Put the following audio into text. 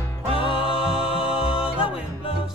Oh, the wind blows.